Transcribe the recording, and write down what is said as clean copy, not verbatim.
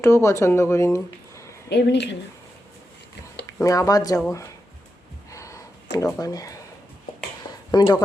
একটুও পছন্দ করিনি। এমনি খেলা। আমি আবার যাব দোকানে। আমি দোকান।